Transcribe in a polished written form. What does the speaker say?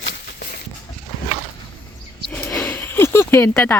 เห็นแต่ตา